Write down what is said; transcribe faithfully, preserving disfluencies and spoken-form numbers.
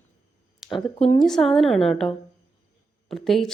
അത് കുഞ്ഞു സാധനമാണ് കേട്ടോ, പ്രത്യേകിച്ച്.